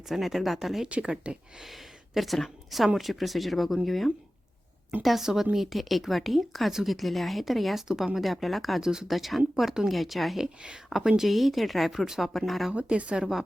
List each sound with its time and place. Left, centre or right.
0.1 s a woman's voice: centre
1.0 s speech: right
2.1 s a woman's voice: centre
7.9 s speech: centre
8.2 s a woman's voice: centre
8.8 s speech: centre
9.0 s a woman's voice: centre
12.7 s speech: right